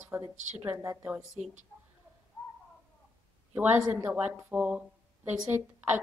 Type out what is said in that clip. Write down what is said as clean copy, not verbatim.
For the children that they were sick. He was in the Ward 4. They said I